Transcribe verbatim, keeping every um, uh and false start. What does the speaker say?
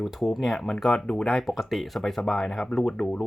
YouTube เนี่ยมันก็ดูได้ปกติสบายๆนะครับรูดดูรูด